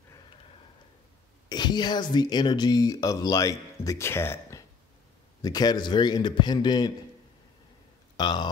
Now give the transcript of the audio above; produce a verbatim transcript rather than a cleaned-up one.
He has the energy of like the cat. The cat is very independent. Um,